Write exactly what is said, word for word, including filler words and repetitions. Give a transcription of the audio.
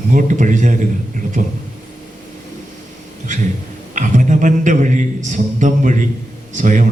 അങ്ങോട്ട് പഴിചാരുക എളുപ്പമാണ്. പക്ഷേ അവനവന്റെ വഴി, സ്വന്തം വഴി സ്വയം.